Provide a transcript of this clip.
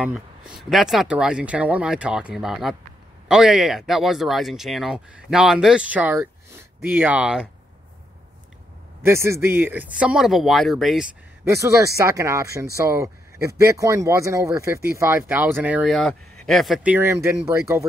That's not the rising channel. What am I talking about? Not. Oh, yeah. That was the rising channel. Now, on this chart, this is the somewhat of a wider base. This was our second option. So if Bitcoin wasn't over 55,000 area, if Ethereum didn't break over